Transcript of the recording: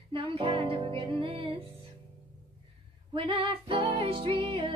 Now I'm kind of regretting this. When I first realized.